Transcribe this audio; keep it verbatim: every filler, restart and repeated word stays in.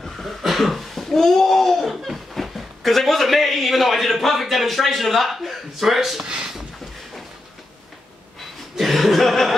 Whoa! Because it wasn't me, even though I did a perfect demonstration of that. Switch.